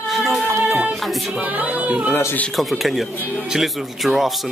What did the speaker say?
No, I'm not. I'm Zimbabwean. And actually, she comes from Kenya. She lives with giraffes and.